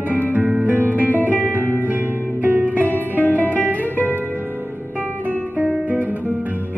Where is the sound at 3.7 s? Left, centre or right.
Right.